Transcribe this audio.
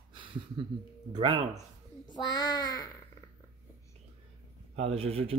Brown. Brown. Fala, Juju de